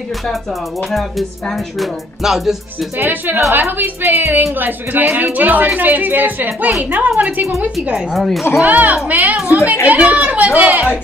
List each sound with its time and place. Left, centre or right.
0.3 s music: centre
3.0 s a child's voice: right
8.1 s music: centre
8.6 s a child's voice: right